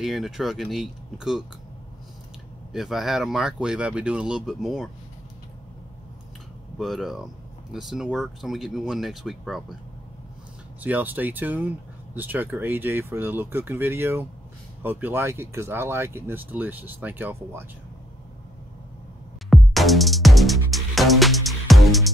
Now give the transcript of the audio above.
Here in the truck and eat and cook. If I had a microwave, I'd be doing a little bit more. But this in the works. I'm gonna get me one next week probably. So y'all stay tuned. This is Trucker AJ for the little cooking video. Hope you like it, because I like it and it's delicious. Thank y'all for watching.